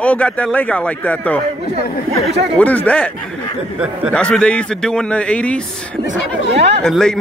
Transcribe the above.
All got that leg out like that though. What is that? That's what they used to do in the 80s and late.